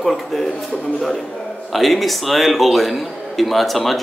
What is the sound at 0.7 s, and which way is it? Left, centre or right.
Speech, left.